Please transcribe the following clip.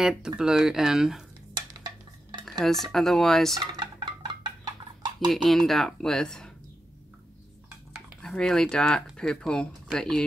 Add the blue in, because otherwise you end up with a really dark purple that you